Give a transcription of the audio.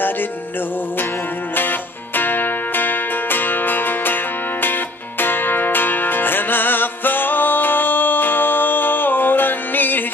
I didn't know love. And I thought I needed.